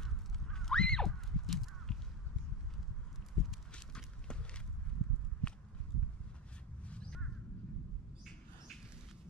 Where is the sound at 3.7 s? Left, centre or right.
Left.